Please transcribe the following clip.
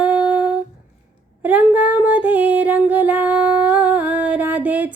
रंगामध्ये रंगला राधेचा.